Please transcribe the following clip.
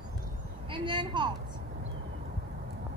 And then halt.